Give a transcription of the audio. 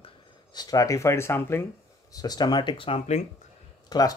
Stratified sampling, systematic sampling, cluster.